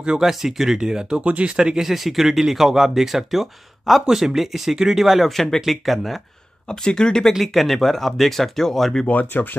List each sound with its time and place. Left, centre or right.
0.2 s speech: centre; by 1.5 s right
1.6 s speech: centre
6.7 s speech: centre
7.4 s speech: centre
9.0 s speech: left